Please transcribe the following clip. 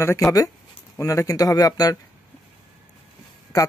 ওনাটা কি হবে? ওনাটা কিন্তু হবে আপনার কাজ।